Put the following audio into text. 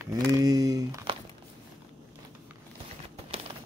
Okay.